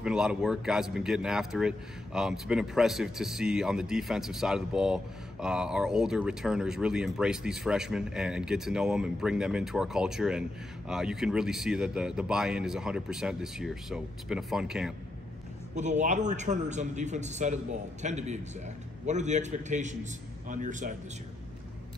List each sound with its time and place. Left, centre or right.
0.0 s speech: centre
15.7 s a man's voice: right